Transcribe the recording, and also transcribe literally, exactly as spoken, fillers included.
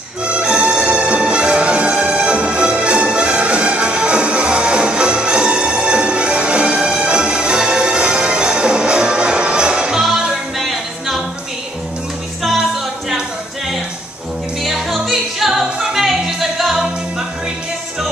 Modern man is not for me. The movie stars are Dapper Dan. Give me a healthy Joe from ages ago. My prehistoric.